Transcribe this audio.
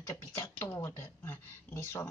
就比较多的啊。你说。